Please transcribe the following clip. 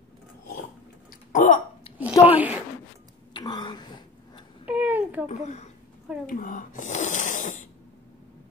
Oh, done. And go whatever.